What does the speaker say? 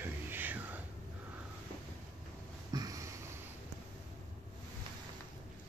Еще.